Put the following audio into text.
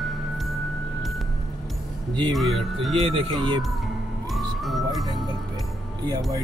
जी viewer, तो ये देखें, ये इसको वाइड एंगल पे या वाइड।